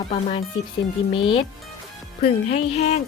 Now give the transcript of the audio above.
ประมาณ 10 เซนติเมตร ผึ่งให้แห้ง